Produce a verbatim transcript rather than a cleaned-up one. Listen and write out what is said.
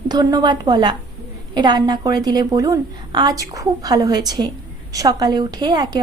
ধন্যবাদ বলা। রান্না করে দিলে বলুন, আজ খুব ভালো হয়েছে। সকালে উঠে একে।